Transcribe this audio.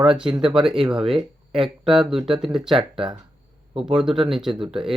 ওরা চিনতে পারে এইভাবে, একটা, দুইটা, তিনটে, চারটা, উপরে দুটো, নিচে দুটো।